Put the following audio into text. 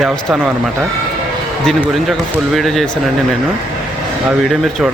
దేవస్థానం అనమాట. దీని గురించి ఒక ఫుల్ వీడియో చేశానండి నేను. ఆ వీడియో మీరు.